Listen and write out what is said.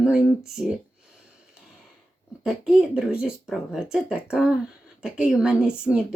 Млинці. Такі, друзі, справи. Це такий у мене сніданок.